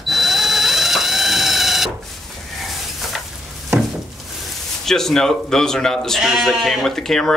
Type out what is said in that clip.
Just note, those are not the screws that came with the camera.